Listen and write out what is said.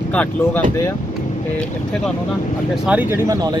گھٹ لوک آؤندے آ۔ تے ایتھے تہانوں نا اگے ساری جیہڑی میں نالج۔